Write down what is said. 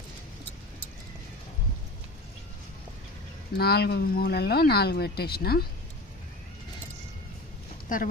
నాలుగు మూలల్లో నాలుగు పెట్టేసిన. తర్వాత.